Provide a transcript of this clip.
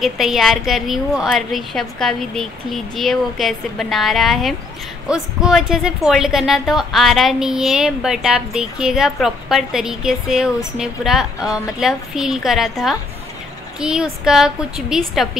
तैयार कर रही हूँ। और ऋषभ का भी देख लीजिए वो कैसे बना रहा है। उसको अच्छे से फोल्ड करना तो आ रहा नहीं है, बट आप देखिएगा प्रॉपर तरीके से उसने पूरा मतलब फील करा था कि उसका कुछ भी स्टफिंग।